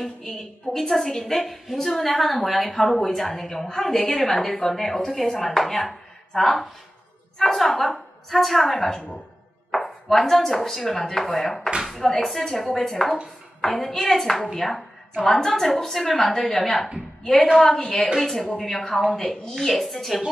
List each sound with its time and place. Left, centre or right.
0.0 s a woman's voice: centre
16.1 s a woman's voice: centre
16.5 s speech: centre
17.2 s a woman's voice: left
17.6 s a woman's voice: centre